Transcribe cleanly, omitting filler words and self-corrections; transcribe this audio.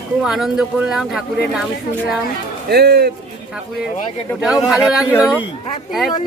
খুব আনন্দ করলাম, ঠাকুরের নাম শুনলাম, ঠাকুরের ওটাও ভালো লাগলো।